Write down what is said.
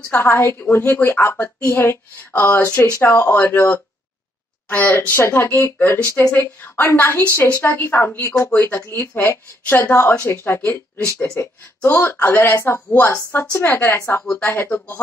कहा है कि उन्हें कोई आपत्ति है श्रेष्ठा और श्रद्धा के रिश्ते से, और ना ही श्रेष्ठा की फैमिली को कोई तकलीफ है श्रद्धा और श्रेष्ठा के रिश्ते से। तो अगर ऐसा हुआ, सच में अगर ऐसा होता है तो बहुत।